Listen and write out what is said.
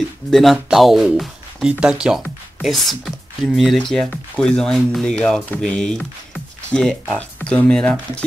De Natal. E tá aqui, ó. Esse primeiro aqui é a coisa mais legal que eu ganhei, que é a câmera. Aqui.